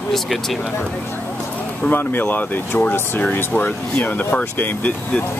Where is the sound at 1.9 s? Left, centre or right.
Left.